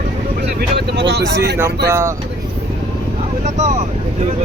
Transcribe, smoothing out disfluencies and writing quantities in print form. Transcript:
বলতেছি নামটা।